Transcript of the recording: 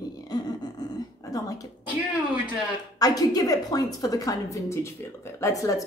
I don't like it. Cute. I could give it points for the kind of vintage feel of it. Let's